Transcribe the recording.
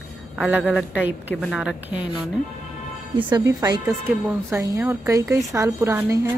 अलग अलग टाइप के बना रखे हैं इन्होंने। ये सभी फाइकस के बोनसाई हैं और कई कई साल पुराने हैं।